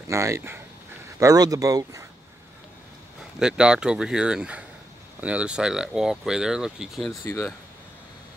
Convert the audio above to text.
Night. But I rode the boat that docked over here and on the other side of that walkway there. Look, you can see the